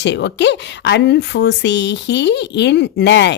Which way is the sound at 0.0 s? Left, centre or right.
Left.